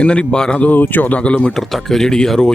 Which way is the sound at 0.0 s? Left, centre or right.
Left.